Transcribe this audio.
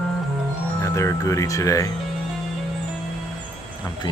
Another goodie today. I'm